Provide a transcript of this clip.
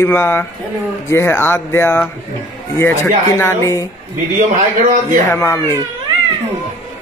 माँ, ये है आद्या, ये है छुटकी नानी, वीडियो में हाय करो। ये है मामी।